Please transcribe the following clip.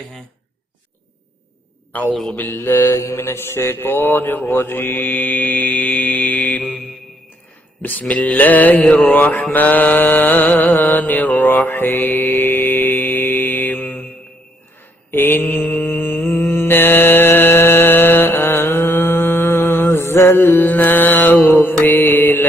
हैं। أعوذ بالله من الشيطان الرجيم. بسم الله الرحمن الرحيم. إنا أنزلناه في